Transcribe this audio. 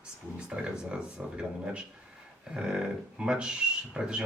Spójni Stargard za wygrany mecz. Mecz praktycznie